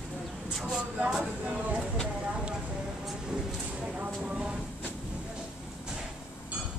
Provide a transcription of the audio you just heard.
I love that one That was me though. yesterday. That was my favorite one. Like all the.